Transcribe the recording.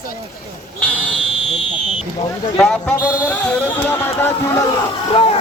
बापा बरोबर पोरं तुला मैदानात येऊ लागली.